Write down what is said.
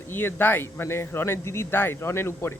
ইয়ে দায়, মানে রনের দিদির দায় রনের উপরে।